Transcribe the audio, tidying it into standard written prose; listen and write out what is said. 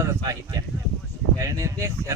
ಸಾಹಿತ್ಯ, ಎರಡನೇದೇ.